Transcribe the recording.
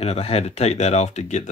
And if I had to take that off to get the